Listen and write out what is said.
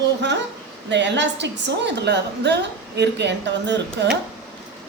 போக இந்த எலாஸ்டிக்ஸும் இதில் வந்து இருக்குது, என்கிட்ட வந்து இருக்குது.